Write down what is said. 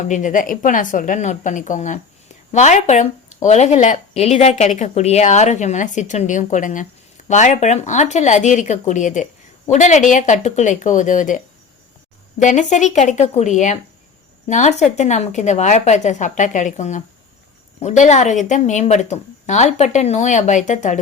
அப்படின்றத இப்போ நான் சொல்கிறேன், நோட் பண்ணிக்கோங்க. வாழைப்பழம் உலகில் எளிதாக கிடைக்கக்கூடிய ஆரோக்கியமான சிற்றுண்டியும் கொடுங்க. வாழைப்பழம் ஆற்றல் அதிகரிக்கக்கூடியது, உடல் எடையை கட்டுக்குள் வைக்க உதவுது. தினசரி கிடைக்கக்கூடிய நார்ச்சத்து நமக்கு இந்த வாழைப்பழத்தை சாப்பிட்டா கிடைக்குங்க. உடல் ஆரோக்கியத்தை மேம்படுத்தும், நாள்பட்ட நோய் அபாயத்தை தடுக்கும்.